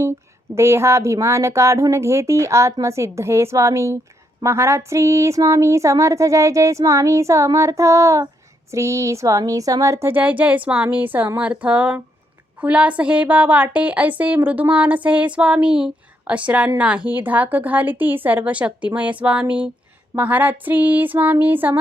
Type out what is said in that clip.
देहाभिमान काढून घेती आत्मसिद्ध हे स्वामी. महाराज श्री स्वामी समर्थ जय जय स्वामी समर्थ. श्री स्वामी समर्थ जय जय स्वामी समर्थ. फुलास हेवा वाटे ऐसे मृदुमानस हे स्वामी. अश्रांनाही धाक घालिती सर्व शक्तिमय स्वामी. महाराज श्री स्वामी समर्थ.